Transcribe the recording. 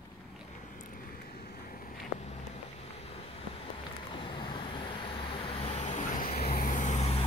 (no speech)